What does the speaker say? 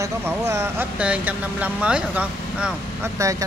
Có mẫu ST155 mới rồi con, không? ST.